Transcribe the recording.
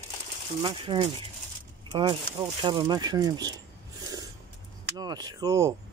Some mushrooms. Guys, a whole tub of mushrooms. Nice score.